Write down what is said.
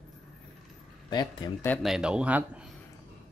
Test thì em test đầy đủ hết.